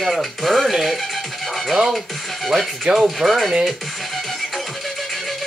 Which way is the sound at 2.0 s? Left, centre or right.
Centre.